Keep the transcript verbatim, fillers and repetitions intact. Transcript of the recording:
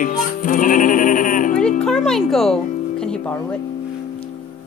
Where did Carmine go? Can he borrow it?